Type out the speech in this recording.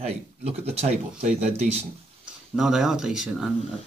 Hey, look at the table. They're decent. No, they are decent, and